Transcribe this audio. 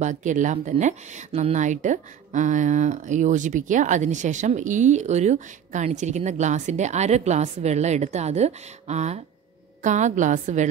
ബാക്കിയെല്ലാം തന്നെ നന്നായിട്ട് യോജിപ്പിക്കുക. അതിനുശേഷം ഈ ഒരു കാണിച്ചിരിക്കുന്ന ഗ്ലാസിന്റെ അര ഗ്ലാസ് വെള്ളം എടുത്ത് അത് ആ കാ ഗ്ലാസ് വെള്ളം.